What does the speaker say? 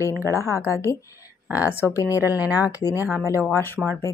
ಕ್ಲೀನ್ಗಳ. ಹಾಗಾಗಿ ಸೋಪಿನ ನೀರಲ್ಲಿ ನೆನೆ ಹಾಕಿದ್ದೀನಿ, ಆಮೇಲೆ ವಾಶ್ ಮಾಡಬೇಕು.